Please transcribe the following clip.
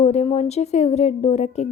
डोरेमॉनचे favourite Dora cake.